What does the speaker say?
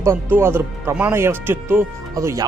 ಬಂತು, ಅದ್ರ ಪ್ರಮಾಣ ಎಷ್ಟಿತ್ತು, ಅದು ಯಾವ.